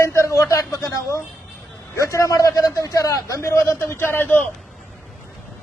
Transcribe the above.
ಇಂಥವ್ರಿಗೆ ಓಟ್ ಹಾಕ್ಬೇಕಾ ನಾವು? ಯೋಚನೆ ಮಾಡಬೇಕಾದಂತ ವಿಚಾರ, ಗಂಭೀರವಾದಂತ ವಿಚಾರ ಇದು.